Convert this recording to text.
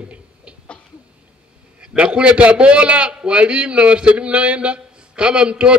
Na kule Tabora walimu na maafisa elimu naenda kama mtoto.